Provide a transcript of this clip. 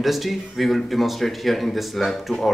Industry, we will demonstrate here in this lab to our.